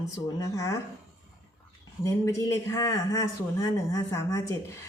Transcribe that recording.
0นะคะ เน้นไปที่เลข 5 5 0 5 1 5 3 5 7